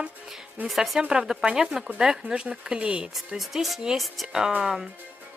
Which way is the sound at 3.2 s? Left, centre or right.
Centre.